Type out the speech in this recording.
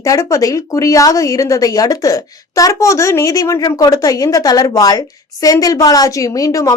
தடுப்பதில் குறியாக இருந்ததை அடுத்து தற்போது நீதிமன்றம் கொடுத்த இந்த தளர்வால் செந்தில் பாலாஜி மீண்டும்.